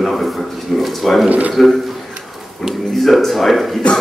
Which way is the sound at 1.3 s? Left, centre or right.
Right.